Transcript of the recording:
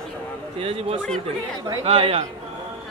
तेजा जी बहुत स्वीट है। हाँ यार।